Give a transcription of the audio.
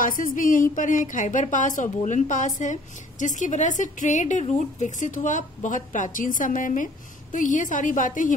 Passes भी यहीं पर हैं, खैबर पास और बोलन पास है, जिसकी वजह से ट्रेड रूट विकसित हुआ बहुत प्राचीन समय में। तो ये सारी बातें।